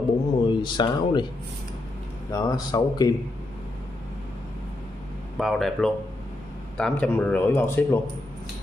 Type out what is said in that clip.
46 đi. Đó, 6 kim, bao đẹp luôn, 850 bao ship luôn.